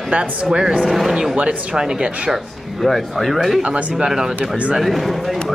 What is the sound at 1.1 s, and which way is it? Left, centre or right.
Speech, centre.